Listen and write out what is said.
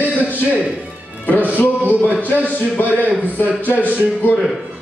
Этот чей прошёл глубочайшие моря и высочайшие горы.